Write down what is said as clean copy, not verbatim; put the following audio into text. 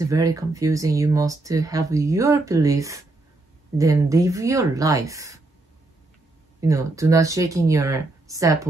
Very confusing. You must have your belief, then live your life. Do not shaking yourself.